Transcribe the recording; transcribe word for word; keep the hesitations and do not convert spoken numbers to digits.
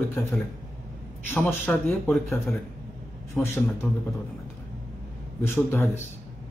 পরীক্ষায় ফেলেন, সমস্যা দিয়ে পরীক্ষায় ফেলেন, সমস্যার মাধ্যমে, বিপদের মাধ্যমে। বিশুদ্ধ হাদিস।